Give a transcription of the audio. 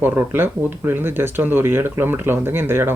போகிற ரோட்டில் ஊத்துக்குளிலேருந்து ஜஸ்ட் வந்து ஒரு 7 கிலோமீட்டரில் வந்துங்க இந்த இடம்.